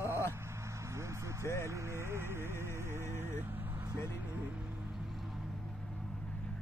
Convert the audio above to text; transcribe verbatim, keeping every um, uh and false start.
Zülfü telini, telini.